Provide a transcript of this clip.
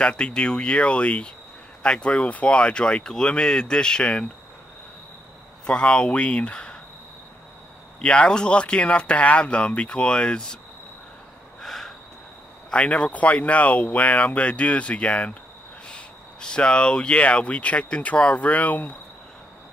That they do yearly at Greywolf Lodge, like limited edition for Halloween. Yeah, I was lucky enough to have them because I never quite know when I'm going to do this again. So yeah, we checked into our room.